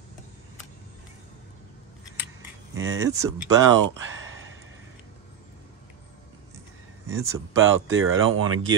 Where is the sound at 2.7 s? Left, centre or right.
Right.